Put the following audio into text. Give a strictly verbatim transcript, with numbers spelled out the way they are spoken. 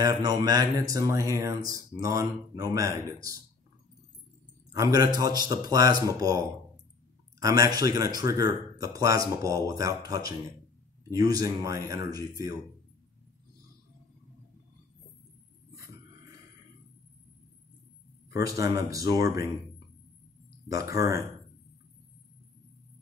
Have no magnets in my hands, none, no magnets. I'm gonna touch the plasma ball. I'm actually gonna trigger the plasma ball without touching it, using my energy field. First, I'm absorbing the current.